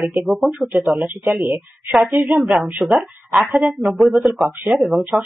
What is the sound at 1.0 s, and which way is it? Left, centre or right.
Speech, right.